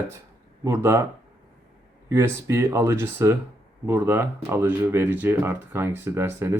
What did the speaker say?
Evet, burada USB alıcısı, burada alıcı verici artık hangisi derseniz.